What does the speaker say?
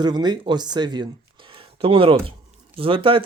Взривний, ось це він. Тому, народ, звертайтеся.